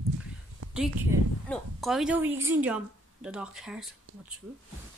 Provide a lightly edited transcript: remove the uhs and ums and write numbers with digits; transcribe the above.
Dickhead. No, Kavido Jump. The dog has what's?